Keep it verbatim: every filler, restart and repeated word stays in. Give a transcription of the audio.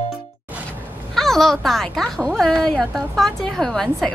Hello，大家好啊！又到花姐去揾食。